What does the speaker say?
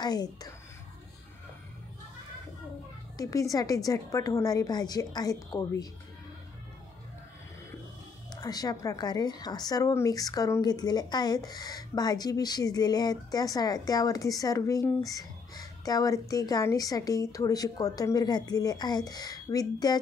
आहेत. टिफिनसाठी झटपट होणारी भाजी आहेत कोबी. अशा प्रकारे सर्व मिक्स करून घेतलेले आहेत. भाजी बी शिजलेली आहेत. त्यावरती सर्विंग्स, त्यावरती गार्निशसाठी थोडीशी कोथिंबीर घातलेली आहेत. विद्या.